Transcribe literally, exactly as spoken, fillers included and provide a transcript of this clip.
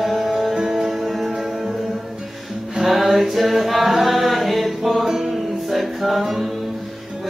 หากจะหาเหตุผลสักคำ